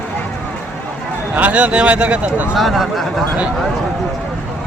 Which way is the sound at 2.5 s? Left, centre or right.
Centre.